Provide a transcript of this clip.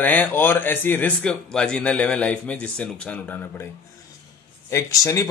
रहें और ऐसी रिस्क बाजी न लेवें लाइफ में जिससे नुकसान उठाना पड़े। एक शनि।